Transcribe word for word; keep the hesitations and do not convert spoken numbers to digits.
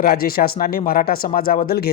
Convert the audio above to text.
राज्य शासनाने मराठा समाजाबद्दल.